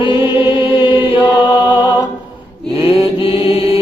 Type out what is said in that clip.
Марія, і.